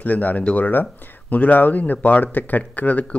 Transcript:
அறிந்து கொள்ளலாம். முதலாவது இந்த பாடத்தை கற்கிறதுக்கு.